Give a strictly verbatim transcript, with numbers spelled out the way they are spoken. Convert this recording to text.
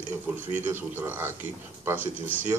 Envolví den asuntunan aki pa si tin.